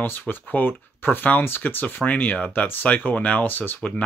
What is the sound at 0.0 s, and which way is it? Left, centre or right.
Speech, left.